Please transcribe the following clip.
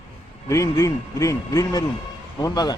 Green green green green maroon Mohun Bagan.